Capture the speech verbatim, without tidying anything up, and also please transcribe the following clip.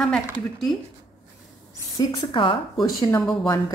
हम activity six का question number one.